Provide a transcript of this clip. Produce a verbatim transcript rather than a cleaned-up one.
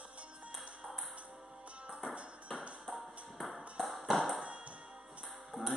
Nice.